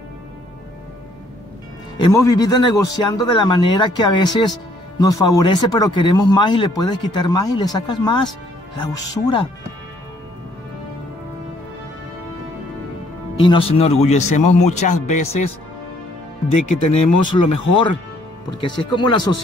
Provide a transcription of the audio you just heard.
Hemos vivido negociando de la manera que a veces nos favorece, pero queremos más y le puedes quitar más y le sacas más. La usura. Y nos enorgullecemos muchas veces de que tenemos lo mejor, porque así es como la sociedad.